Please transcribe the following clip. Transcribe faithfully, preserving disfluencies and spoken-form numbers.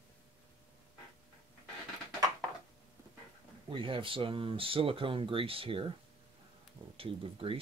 We have some silicone grease here, a little tube of grease.